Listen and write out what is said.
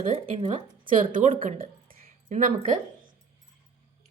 എന്നിവ ചേർത്ത് കൊടുക്കുന്നുണ്ട്. ഇനി നമുക്ക്